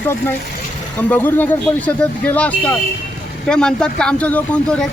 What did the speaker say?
होत नाही. पण भगूर नगर परिषदेत गेला असता ते म्हणतात की आमचा जो कोणतो.